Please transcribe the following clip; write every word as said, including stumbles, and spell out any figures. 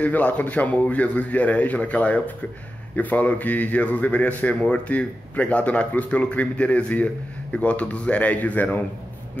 Teve lá quando chamou Jesus de herege naquela época e falou que Jesus deveria ser morto e pregado na cruz pelo crime de heresia, igual todos os hereges eram.